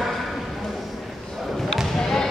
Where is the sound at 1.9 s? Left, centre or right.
Centre.